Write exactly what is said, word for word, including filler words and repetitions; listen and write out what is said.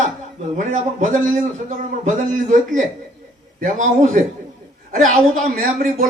વણીના પણ ભજન લઈ લીધું, સંતોના પણ ભજન લઈ લીધું, એટલે તેમાં શું છે? અરે આવું તો આ મેમરી બોલ.